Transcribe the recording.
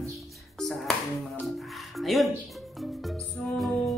Sa aking mga mata. Ayun. So,